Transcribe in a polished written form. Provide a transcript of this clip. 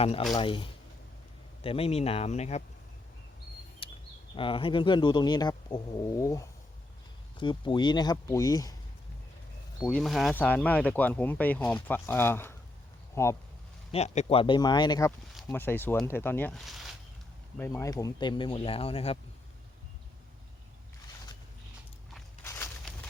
อะไร แต่ไม่มีหนามนะครับ ให้เพื่อนๆดูตรงนี้นะครับ โอ้โห คือปุ๋ยนะครับ ปุ๋ยมหาศาลมากแต่ก่อนผมไปหอบเนี่ยไปกวาดใบไม้นะครับ มาใส่สวนแต่ตอนนี้ ใบไม้ผมเต็มไปหมดแล้วนะครับ